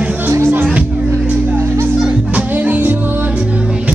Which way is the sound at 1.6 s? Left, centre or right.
Right.